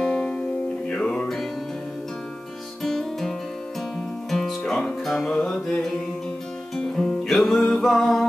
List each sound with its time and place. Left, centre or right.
0.0 s music: centre
2.8 s music: centre